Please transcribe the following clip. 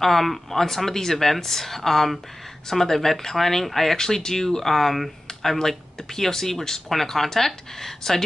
On some of these events, some of the event planning, I actually do, I'm like the POC, which is point of contact. So I